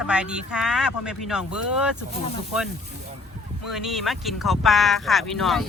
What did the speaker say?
สบายดีค่ะพ่อแม่พี่น้องเบิร์ดสุขุสุคน มือนี้มากินข้าวปลาค่ะพี่น้อง